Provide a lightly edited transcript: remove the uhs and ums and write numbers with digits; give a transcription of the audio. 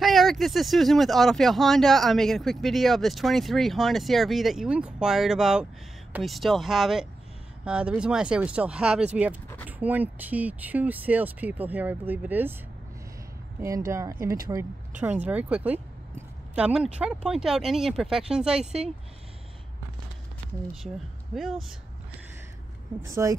Hi Eric, this is Susan with AutoFair Honda. I'm making a quick video of this 23 Honda CR-V that you inquired about. We still have it. The reason why I say we still have it is we have 22 salespeople here, I believe it is. And inventory turns very quickly. I'm going to try to point out any imperfections I see. There's your wheels. Looks like